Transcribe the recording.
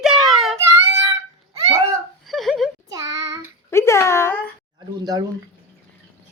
বিদা। দারুণ দারুণ।